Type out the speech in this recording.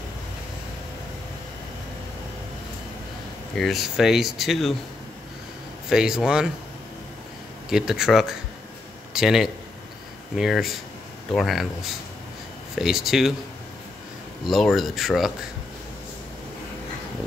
Here's phase two. Phase one, get the truck, tint it, mirrors, door handles. Phase two, lower the truck.